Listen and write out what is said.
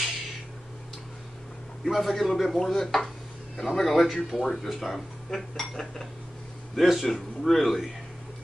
You mind if I get a little bit more of that? And I'm not going to let you pour it this time. This is really.